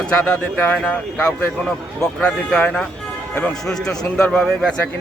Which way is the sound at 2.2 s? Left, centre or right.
Centre.